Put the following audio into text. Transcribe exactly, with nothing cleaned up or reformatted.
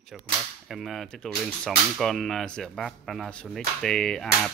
Chào các bác, em tiếp tục lên sóng con rửa bát Panasonic tê a.